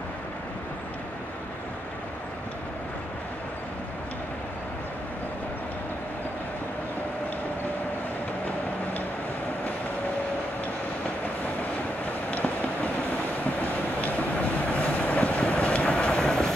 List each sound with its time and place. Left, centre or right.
12.3 s vehicle: left
13.4 s train: left; by 16.5 s centre